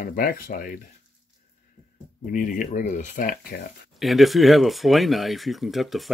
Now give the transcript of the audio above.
On the back side, we need to get rid of this fat cap. And if you have a fillet knife, you can cut the